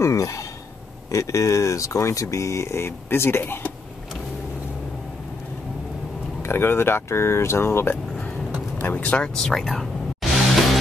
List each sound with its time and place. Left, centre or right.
0.0 s speech: left
6.4 s speech: left
8.8 s speech: left
9.2 s speech: centre
10.2 s music: centre